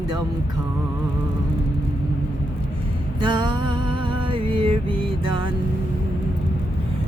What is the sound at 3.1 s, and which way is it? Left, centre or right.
Music, centre.